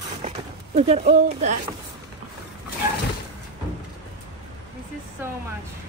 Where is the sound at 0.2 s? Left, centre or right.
Centre.